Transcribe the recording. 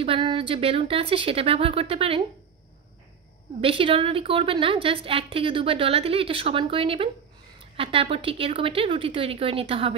বানানোর যে বেলুনটা আছে সেটা ব্যবহার করতে পারেন। বেশি ডলাডলি করবেন না, জাস্ট 1 থেকে 2 বার ডলা দিলে এটা সমান করে নেবেন। আর তারপর ঠিক এরকম একটা রুটি তৈরি করে নিতে হবে।